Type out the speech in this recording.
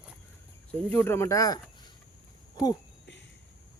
செஞ்சு விட்ற மாட்டா. ஹூ.